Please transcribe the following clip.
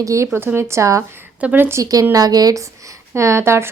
গিয়ে প্রথমে চা, তারপরে চিকেন নাগেটস, তার।